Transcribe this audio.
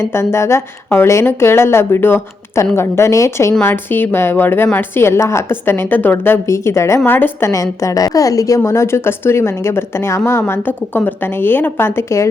ಅಂತಂದಾಗ ಅವಳೇನು ಕೇಳಲ್ಲ ಬಿಡು, ತನ್ನ ಗಂಡನೇ ಚೈನ್ ಮಾಡಿಸಿ ಒಡವೆ ಮಾಡಿಸಿ ಎಲ್ಲ ಹಾಕಿಸ್ತಾನೆ ಅಂತ ದೊಡ್ಡದಾಗಿ ಬೀಗಿದ್ದಾಳೆ, ಮಾಡಿಸ್ತಾನೆ ಅಂತಾಳೆ. ಅಲ್ಲಿಗೆ ಮನೋಜು ಕಸ್ತೂರಿ ಮನೆಗೆ ಬರ್ತಾನೆ. ಅಮ್ಮ ಅಮ್ಮ ಅಂತ ಕೂಕೊಂಬರ್ತಾನೆ. ಏನಪ್ಪ ಅಂತ.